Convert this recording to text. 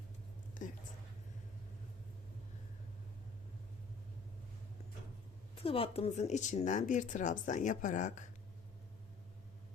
Evet. Tığ battığımızın içinden bir trabzan yaparak.